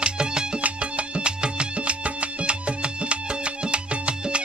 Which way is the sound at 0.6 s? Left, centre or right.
Right.